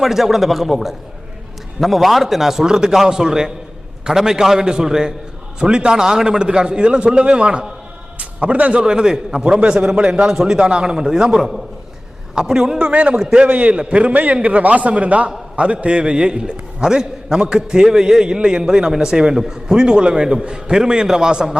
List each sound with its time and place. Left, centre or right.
0.0 s a man's voice: centre; by 8.8 s right
8.8 s a man's voice: centre
9.4 s a man's voice: right; by 12.8 s centre
12.8 s a man's voice: right
13.1 s a man's voice: right
13.5 s a man's voice: right; by 21.6 s centre